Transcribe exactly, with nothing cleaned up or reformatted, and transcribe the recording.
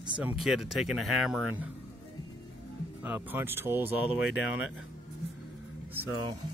Some kid had taken a hammer and uh, punched holes all the way down it. So.